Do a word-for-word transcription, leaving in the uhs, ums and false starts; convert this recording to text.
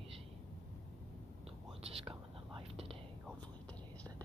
The woods is coming to life today. Hopefully today's the day.